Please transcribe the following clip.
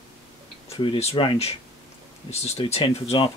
through this range. Let's just do 10 for example.